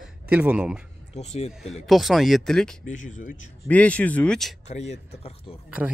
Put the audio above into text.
Telefon nomer? 97lik. 97lik. 503. 503. 47 44.